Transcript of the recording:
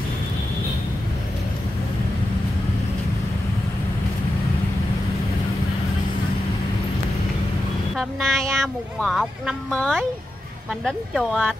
Hôm nay mùng 1 năm mới, mình đến chùa.